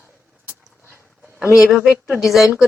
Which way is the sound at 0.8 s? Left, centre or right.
Left.